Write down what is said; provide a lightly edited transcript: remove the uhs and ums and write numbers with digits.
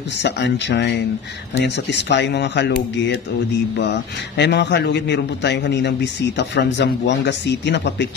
Saan dyan? Ayan, satisfying mga kalugit, o diba? Ayan mga kalugit, meron po tayong kaninang bisita from Zamboanga City. Napapicture.